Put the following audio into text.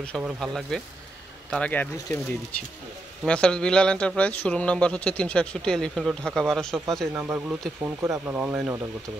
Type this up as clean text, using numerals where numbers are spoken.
সবার ভালো লাগবে। তার আগে অ্যাড্রেসটি আমি দিয়ে দিচ্ছি। Messrs Bilal enterprise, showroom number হচ্ছে 361, এলিফেন্ট রোড, ঢাকা 1205। এই নাম্বারগুলোতে ফোন করে আপনারা অনলাইনে অর্ডার করতে পারবেন।